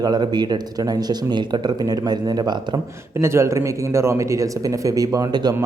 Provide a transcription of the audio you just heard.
Colour Bede എടുത്തിട്ടുണ്ട്. അതിനുശേഷം nail cutter, പിന്നെ ഒരു മരുന്നിന്റെ പാത്രം, പിന്നെ ജ്വല്ലറി മേക്കിങ്ങിന്റെ റോ മെറ്റീരിയൽസ്, പിന്നെ ഫെവി ബോണ്ട്, ഗം.